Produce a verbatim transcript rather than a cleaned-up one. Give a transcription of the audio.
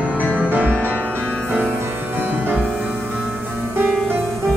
(no speech)